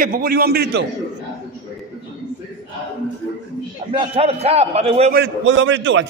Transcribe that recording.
But what do you want me to do? I mean, I tell the cop. I mean, what do you want me to do? I